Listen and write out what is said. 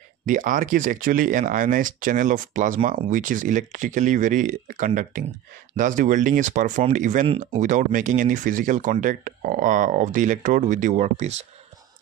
The arc is actually an ionized channel of plasma which is electrically very conducting. Thus, the welding is performed even without making any physical contact of the electrode with the workpiece.